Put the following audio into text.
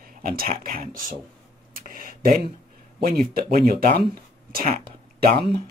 and tap cancel. Then when you're done, tap done.